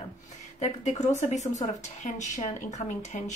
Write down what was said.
There could also be some sort of tension, incoming tension.